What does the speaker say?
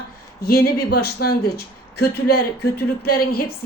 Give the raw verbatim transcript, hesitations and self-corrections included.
Yeni bir başlangıç. Kötüler, kötülüklerin hepsi.